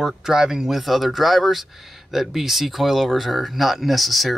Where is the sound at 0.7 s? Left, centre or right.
Centre.